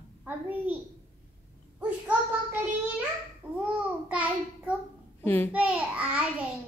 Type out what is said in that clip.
अभी उसको पकड़ेंगे ना, वो काइट को, उस पे आ जाएंगे।